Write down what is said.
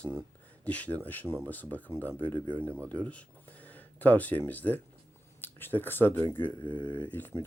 Dişlerin aşılmaması bakımından böyle bir önlem alıyoruz. Tavsiyemiz de işte kısa döngü ilk müdahale.